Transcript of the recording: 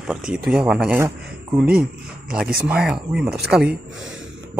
Seperti itu ya warnanya ya, kuning, lagi smile. Wih, mantap sekali.